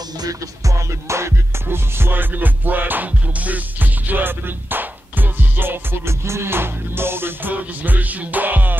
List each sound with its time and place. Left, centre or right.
0.2 s music: right
7.5 s music: right